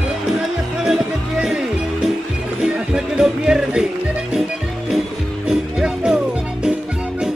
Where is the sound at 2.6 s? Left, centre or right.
Centre.